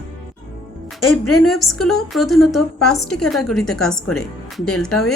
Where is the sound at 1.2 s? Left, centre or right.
Left.